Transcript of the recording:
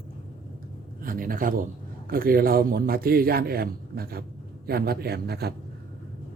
อันนี้นะครับผมก็คือเราหมุนมาที่ย่านแอมป์นะครับ ย่านวัดแอมป์นะครับ